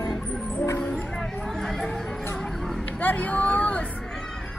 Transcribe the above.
Darius.